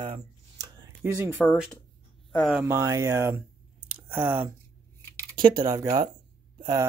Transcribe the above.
Using first my kit that I've got.